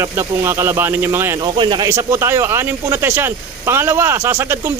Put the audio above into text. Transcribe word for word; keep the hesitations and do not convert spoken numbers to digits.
Na po nga kalabanan yung mga yan. Okay, nakaisa po tayo. Anim po na test yan. Pangalawa, sasagad kong